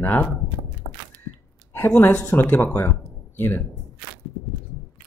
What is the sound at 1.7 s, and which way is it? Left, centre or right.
Speech, left.